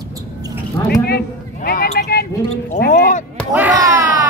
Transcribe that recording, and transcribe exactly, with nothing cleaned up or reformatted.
Masih Agus. Bikin, bikin. Oh.